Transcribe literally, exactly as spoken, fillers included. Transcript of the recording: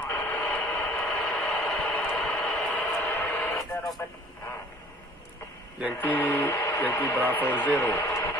Yankee Yankee Bravo Zero.